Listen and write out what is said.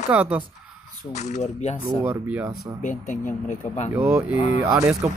Ke atas. Sungguh luar biasa. Luar biasa. Benteng yang mereka bangun. Yo, ada.